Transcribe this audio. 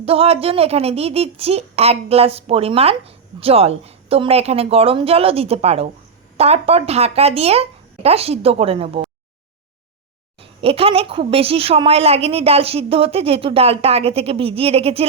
সিদ্ধ হওয়ার জন্য এখানে দিয়ে দিচ্ছি 1 গ্লাস পরিমাণ জল। তোমরা এখানে গরম জলও দিতে পারো। তারপর ঢাকা দিয়ে এটা সিদ্ধ করে নেব। এখানে খুব বেশি সময় লাগেনি ডাল সিদ্ধ হতে, যেহেতু ডালটা আগে থেকে ভিজিয়ে রেখেছিলাম।